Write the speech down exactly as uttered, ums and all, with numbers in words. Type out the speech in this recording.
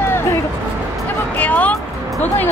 나 이거 해볼게요. 너도 이거.